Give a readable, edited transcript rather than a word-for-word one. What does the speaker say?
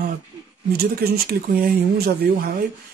À medida que a gente clicou em R1, já veio o raio.